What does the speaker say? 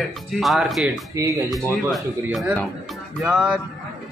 Arcade, ठीक है जी, बहुत बहुत शुक्रिया। यार।